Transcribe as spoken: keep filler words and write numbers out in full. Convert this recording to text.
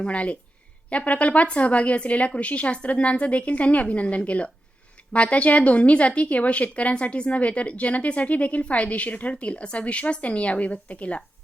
म्हणाले. या प्रकल्पात सहभागी असलेल्या कृषी शास्त्रज्ञांचं देखील त्यांनी अभिनंदन केलं. भाताच्या या दोन्ही जाती केवळ शेतकऱ्यांसाठीच नव्हे तर जनतेसाठी देखील फायदेशीर ठरतील, असा विश्वास त्यांनी यावेळी व्यक्त केला.